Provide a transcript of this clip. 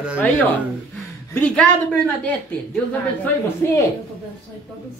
Aí, ó. Obrigado, Bernadette. Deus abençoe você. Deus abençoe todos.